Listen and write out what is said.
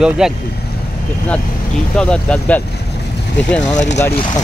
Dozer की, कितना कीचड़ और दलदल, इसमें हमारी गाड़ी।